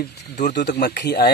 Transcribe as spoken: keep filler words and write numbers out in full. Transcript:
दूर दूर तक मक्खी आए।